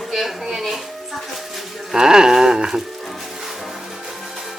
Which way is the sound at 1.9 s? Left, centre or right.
Centre.